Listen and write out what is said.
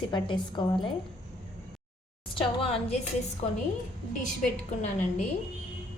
పట్టేసుకోవాలి. Stove on చేసేసుకొని dish పెట్టుకున్నానండి.